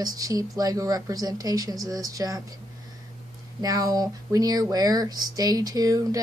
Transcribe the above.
Cheap Lego representations of this junk. Now, when you're aware, stay tuned.